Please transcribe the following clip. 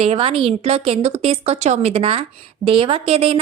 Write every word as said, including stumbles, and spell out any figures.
దేవాని ఇంట్లోకి ఎందుకు తీసుకొచ్చావు మిథున? దేవాకి ఏదైనా